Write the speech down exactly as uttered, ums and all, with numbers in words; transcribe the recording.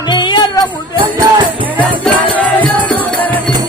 నీ ఎర్రము.